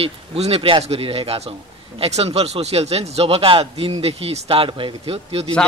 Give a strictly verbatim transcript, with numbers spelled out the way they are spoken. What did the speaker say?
बुझ्ने प्रयास गरिरहेका छौँ। Action for social change जबका दिनदेखि स्टार्ट भएको थियो त्यो दिन।